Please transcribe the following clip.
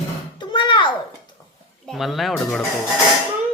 तुम्हाला आवडतो. मला नाही आवडत वडापाव. मग.